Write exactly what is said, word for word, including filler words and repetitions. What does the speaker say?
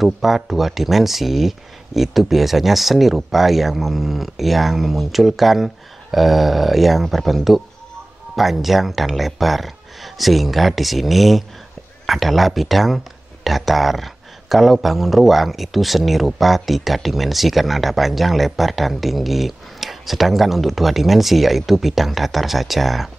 Rupa dua dimensi itu biasanya seni rupa yang mem, yang memunculkan eh, yang berbentuk panjang dan lebar, sehingga di sini adalah bidang datar. Kalau bangun ruang itu seni rupa tiga dimensi karena ada panjang, lebar, dan tinggi. Sedangkan untuk dua dimensi yaitu bidang datar saja.